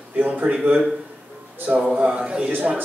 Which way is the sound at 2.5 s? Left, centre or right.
Right.